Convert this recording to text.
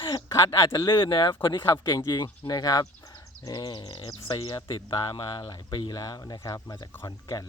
คลัตช์อาจจะลื่นนะครับ คนที่ขับเก่งจริงนะครับ นี่ FC ครับติดตามมาหลายปีแล้วนะครับ มาจากขอนแก่น